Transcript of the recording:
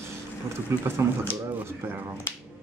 Por tu culpa estamos atorados, perro.